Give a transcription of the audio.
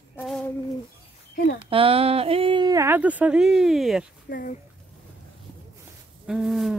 هنا. إيه عادة صغير. نعم.